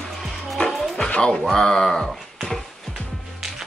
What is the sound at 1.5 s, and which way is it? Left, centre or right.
Speech, centre.